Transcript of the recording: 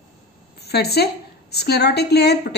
फिर से sclerotic layer.